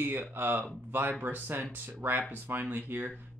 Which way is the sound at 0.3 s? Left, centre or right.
Right.